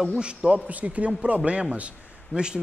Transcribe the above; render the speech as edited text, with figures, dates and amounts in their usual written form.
Alguns tópicos que criam problemas no estilo.